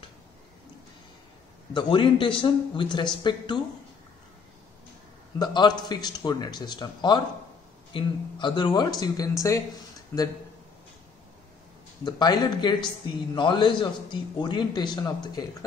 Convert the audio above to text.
The orientation with respect to the Earth fixed coordinate system, or in other words you can say that the pilot gets the knowledge of the orientation of the aircraft.